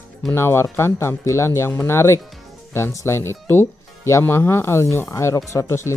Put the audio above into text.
menawarkan tampilan yang menarik. Dan selain itu, Yamaha All New Aerox 150